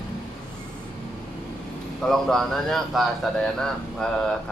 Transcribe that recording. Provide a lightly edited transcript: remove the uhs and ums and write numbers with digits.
Tolong doananya ka sadayana.